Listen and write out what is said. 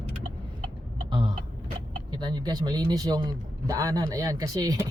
Kita nyo guys, malinis yung daanan. Ayan, kasi.